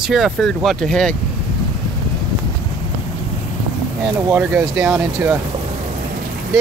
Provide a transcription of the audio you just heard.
Here I figured what the heck. And the water goes down into a